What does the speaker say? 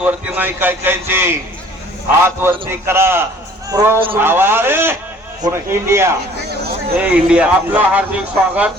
वरती नाही काय कायचे, हात वरती करा. फ्रॉम आवाज कोण? इंडिया. ए इंडिया. आपलं हार्दिक स्वागत.